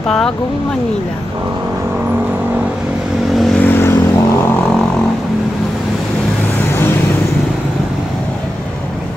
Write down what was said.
Bagong Manila.